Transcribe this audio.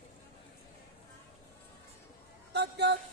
Tegak.